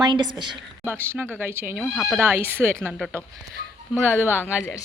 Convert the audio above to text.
അമ്മായിന്റെ സ്പെഷ്യൽ. ഭക്ഷണമൊക്കെ കഴിച്ചു കഴിഞ്ഞു. അപ്പോൾ അത് ഐസ് വരുന്നുണ്ട് കേട്ടോ. നമുക്കത് വാങ്ങാൻ വിചാരിച്ചു.